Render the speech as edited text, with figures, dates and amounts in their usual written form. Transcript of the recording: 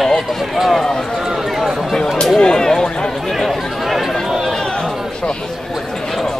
Jugó con Independiente.